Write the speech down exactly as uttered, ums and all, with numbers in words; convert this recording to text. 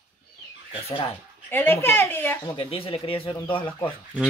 ¿Qué será? ¿El de qué, Elías? Como que dice le quería hacer un dos a las cosas.